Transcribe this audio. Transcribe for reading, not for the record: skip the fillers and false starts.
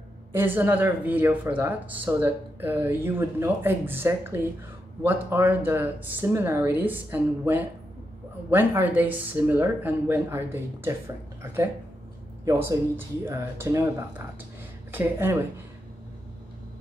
Is another video for that, so that you would know exactly what are the similarities and when are they similar and when are they different, okay? You also need to know about that. Okay, anyway.